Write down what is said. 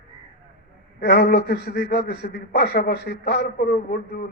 এখন লতিফ সিদ্দিকী, কাদের সিদ্দিকী পাশাপাশি, তারপরেও ভোট দেব।